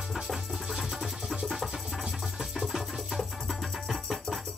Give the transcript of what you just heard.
(no speech)